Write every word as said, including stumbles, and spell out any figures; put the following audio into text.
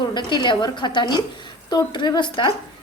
कोरडं केल्यावर खाताने तोटरे बसतात.